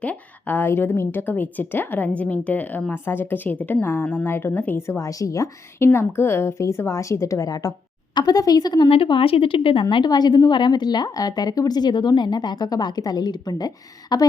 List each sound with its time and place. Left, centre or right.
0.0 s a woman's voice: left
4.9 s a woman's voice: left
9.9 s speech: left